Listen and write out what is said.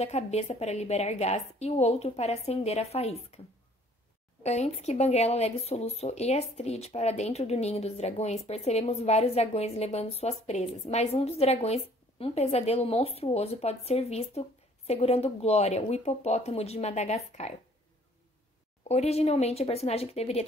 A cabeça para liberar gás e o outro para acender a faísca. Antes que Banguela leve Soluço e Astrid para dentro do ninho dos dragões, percebemos vários dragões levando suas presas, mas um dos dragões, um pesadelo monstruoso, pode ser visto segurando Glória, o hipopótamo de Madagascar. Originalmente, o personagem que deveria